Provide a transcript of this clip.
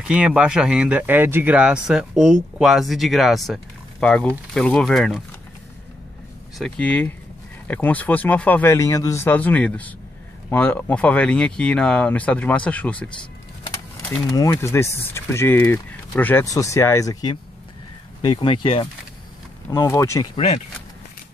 Quem é baixa renda é de graça ou quase de graça, pago pelo governo. Isso aqui é como se fosse uma favelinha dos Estados Unidos. Uma favelinha aqui no estado de Massachusetts. Tem muitos desses tipos de projetos sociais aqui. E aí como é que é? Vamos dar uma voltinha aqui por dentro.